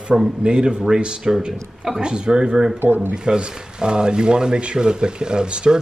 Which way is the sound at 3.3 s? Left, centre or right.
Right.